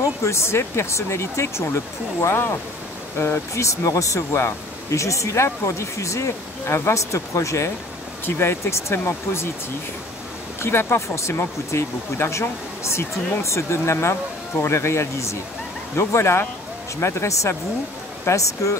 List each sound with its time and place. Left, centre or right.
0.0 s speech: left
2.2 s speech: left
3.2 s speech: left
10.6 s speech: left
18.2 s speech: left